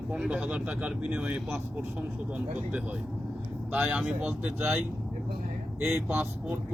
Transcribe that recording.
15,000 টাকার বিনিময়ে পাসপোর্ট সংশোধন করতে হয়। তাই আমি বলতে চাই, এই পাসপোর্ট।